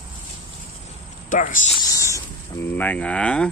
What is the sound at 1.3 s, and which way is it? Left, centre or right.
Speech, left.